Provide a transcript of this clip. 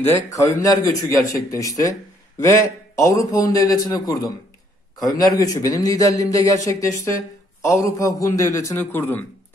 Kavimler göçü gerçekleşti ve Avrupa Hun Devleti'ni kurdum. Kavimler göçü benim liderliğimde gerçekleşti. Avrupa Hun Devleti'ni kurdum.